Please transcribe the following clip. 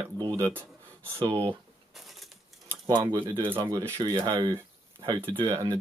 Loaded. So what I'm going to do is I'm going to show you how to do it. And the